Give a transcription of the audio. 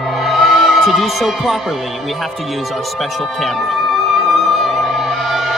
To do so properly, we have to use our special camera.